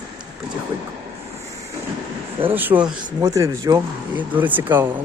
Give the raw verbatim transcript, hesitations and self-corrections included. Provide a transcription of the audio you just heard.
Потихоньку. Хорошо, смотрим, ждем. І дуже цікаво.